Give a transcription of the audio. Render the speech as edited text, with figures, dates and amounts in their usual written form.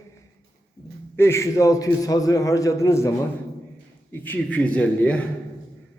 500-600 hazır harcadığınız zaman 2-250'ye.